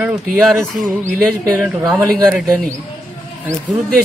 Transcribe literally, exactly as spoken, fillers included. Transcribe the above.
TRS village president Ramalinga Reddy అని ఆయన దురుద్దేశ.